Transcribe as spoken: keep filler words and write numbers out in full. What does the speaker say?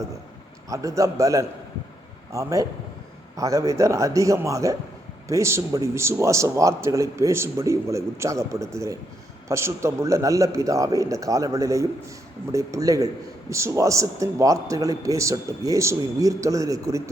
அதுதான் பலன். ஆமென். ஆகவே தான் அதிகமாக பேசும்படி, விசுவாச வார்த்தைகளை பேசும்படி உங்களை உற்சாகப்படுத்துகிறேன். பரிசுத்தமுள்ள நல்ல பிதாவே, இந்த காலவேளையிலையும் உம்முடைய பிள்ளைகள் விசுவாசத்தின் வார்த்தைகளை பேசட்டும். இயேசுவின் உயிர்த்தெழுதலை குறித்து.